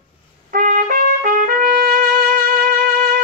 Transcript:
(no speech)